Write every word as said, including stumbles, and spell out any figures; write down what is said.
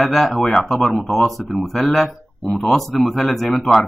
هذا هو يعتبر متوسط المثلث، ومتوسط المثلث زي ما أنتم عارفين.